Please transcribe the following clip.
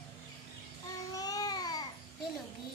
Hello.